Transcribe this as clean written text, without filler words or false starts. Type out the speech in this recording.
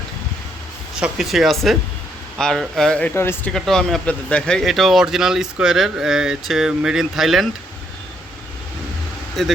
সব কিছুই আছে। আর এটার স্টিকারটাও আমি আপনাদের দেখাই, এটাও অরিজিনাল স্কোয়ারের, হচ্ছে মেড ইন থাইল্যান্ড।